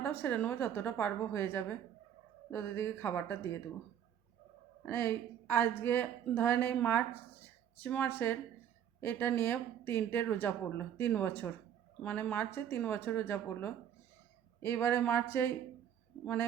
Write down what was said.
সেরে নেবো, যতটা পারবো হয়ে যাবে, ততদিকে খাবারটা দিয়ে দেবো। মানে এই আজকে ধরেন এই মার্চ মাসের এটা নিয়ে 3টে রোজা পড়লো, 3 বছর, মানে মার্চে 3 বছর রোজা পড়লো। এইবারে মার্চেই মানে।